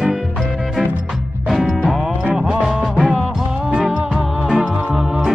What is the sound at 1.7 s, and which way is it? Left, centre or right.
Music, centre.